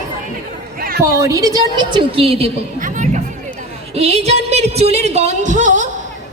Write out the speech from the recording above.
পরের জন্মে চুকিয়ে দেব। এই জন্মের চুলের গন্ধ।